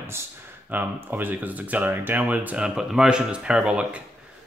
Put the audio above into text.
Obviously because it's accelerating downwards, and I put the motion as parabolic.